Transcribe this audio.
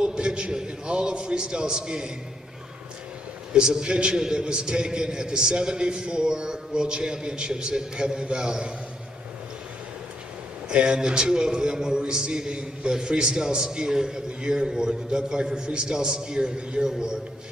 Picture in all of freestyle skiing is a picture that was taken at the 74 World Championships at Heavenly Valley. And the two of them were receiving the Freestyle Skier of the Year Award, the Doug Pfeiffer Freestyle Skier of the Year Award.